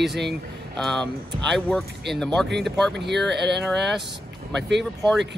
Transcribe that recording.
Amazing. I work in the marketing department here at NRS. My favorite part of